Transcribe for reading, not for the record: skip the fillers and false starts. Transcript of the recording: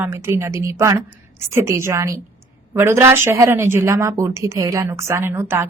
વિશ્વામિત્રી નદીની પણ સ્થિતિ જાણી. વડોદરા શહેર અને જિલ્લામાં પૂરથી થયેલા નુકસાનનો તાગ.